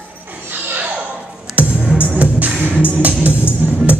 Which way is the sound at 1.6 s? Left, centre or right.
Right.